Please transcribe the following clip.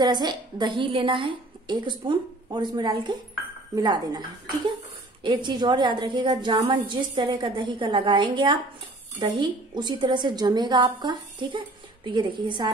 तरह से दही लेना है 1 स्पून और इसमें डाल के मिला देना है, ठीक है। एक चीज और याद रखिएगा, जामन जिस तरह का दही का लगाएंगे आप, दही उसी तरह से जमेगा आपका, ठीक है। तो ये देखिए, ये सारा।